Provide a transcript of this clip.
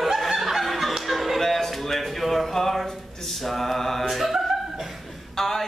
When did you last let your heart decide? I